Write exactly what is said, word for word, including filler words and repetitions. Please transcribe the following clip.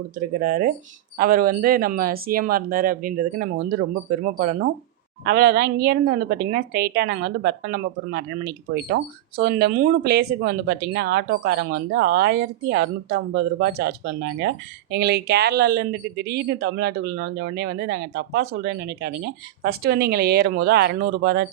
கொடுத்துருக்கிறாரு. அவர் வந்து நம்ம சிஎம்மாக இருந்தார் அப்படின்றதுக்கு நம்ம வந்து ரொம்ப பெருமைப்படணும். அவ்வளோதான். இங்கேருந்து வந்து பார்த்திங்கன்னா ஸ்ட்ரைட்டாக நாங்கள் வந்து பத்மநாபபுரம் அரண்மனைக்கு போயிட்டோம். ஸோ இந்த மூணு பிளேஸுக்கு வந்து பார்த்திங்கன்னா ஆட்டோக்காரங்க வந்து ஆயிரத்தி அறநூற்றம்பது ரூபா சார்ஜ் பண்ணாங்க. எங்களுக்கு கேரளாலேருந்துட்டு திடீர்னு தமிழ்நாட்டுக்குள்ளே நுழைஞ்ச உடனே வந்து நாங்கள் தப்பாக சொல்கிறேன்னு நினைக்காதீங்க. ஃபஸ்ட்டு வந்து எங்களை ஏறும் போது அறநூறுபா தான்.